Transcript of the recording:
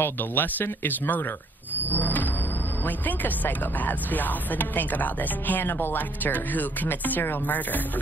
Called The Lesson is Murder. When we think of psychopaths, we often think about this Hannibal Lecter who commits serial murder.